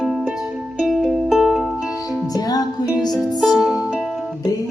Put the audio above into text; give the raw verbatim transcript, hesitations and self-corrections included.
Дякую за цей день.